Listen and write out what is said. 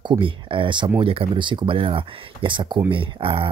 10, saa 1 kamili usiku badala ya saa 10.